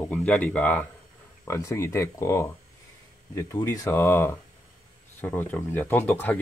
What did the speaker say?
보금자리가 완성이 됐고, 이제 둘이서 서로 좀 이제 돈독하게.